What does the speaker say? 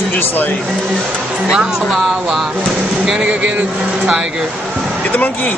Just like La la la. Gonna go get a tiger. Get the monkey.